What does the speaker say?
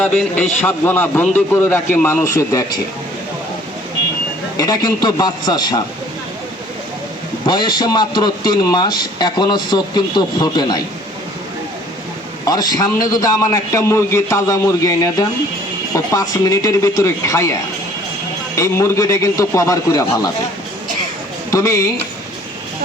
যাবেন, এই সাপগোনা বন্দি করে রাখে, মানুষে দেখে। এটা কিন্তু বাচ্চা সাপ, বয়সে মাত্র 3 মাস, এখনো চোখ কিন্তু ফোটে নাই। ওর সামনে যদি আমার একটা মুরগি, তাজা মুরগি এনে দেন, ও 5 মিনিটের ভিতরে খাইয়া এই মুরগিটা কিন্তু কভার করে ফালাবে। তুমি।